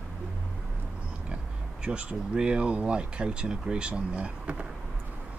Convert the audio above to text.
Okay, just a real light coating of grease on there.